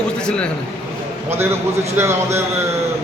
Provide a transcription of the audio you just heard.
উপস্থিত ছিলেন এখানে? আমাদের এখানে উপস্থিত ছিলেন আমাদের।